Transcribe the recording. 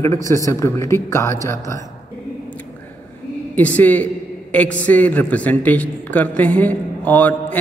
Susceptibility कहा जाता है। इसे x से रिप्रेजेंटेशन करते हैं और।